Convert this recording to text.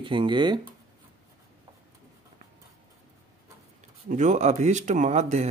लिखेंगे जो अभीष्ट माध्य।